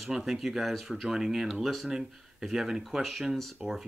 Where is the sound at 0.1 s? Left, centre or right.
Centre.